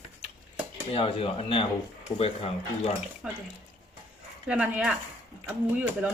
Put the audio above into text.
မရဘူးဆိုတော့အနံ့ဟိုဘက်ခံကူးသွားတယ် ဟုတ်တယ်လက်မနေကအပူကြီးကိုတလုံး။